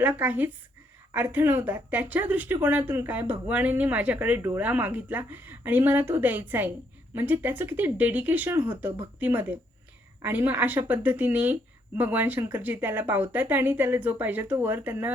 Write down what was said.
काहीच अर्थ नव्हता. त्याच्या दृष्टिकोनातून काय, भगवानांनी माझ्याकडे डोळा मागितला आणि मला तो द्यायचा आहे, म्हणजे त्याचं किती डेडिकेशन होतं भक्तीमध्ये. आणि मग अशा पद्धतीने भगवान शंकरजी त्याला पावतात आणि त्याला जो पाहिजे तो वर त्यांना.